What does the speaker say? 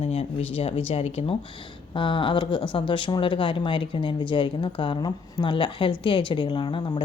ഞാൻ വിചാരിക്കുന്നു. അവർക്ക് സന്തോഷമുള്ളൊരു കാര്യമായിരിക്കും എന്ന് ഞാൻ വിചാരിക്കുന്നു. കാരണം നല്ല ഹെൽത്തിയായ ചെടികളാണ് നമ്മുടെ.